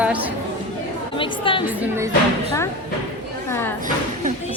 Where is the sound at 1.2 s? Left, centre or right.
Centre.